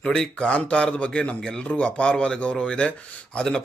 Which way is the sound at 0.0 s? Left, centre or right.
Centre.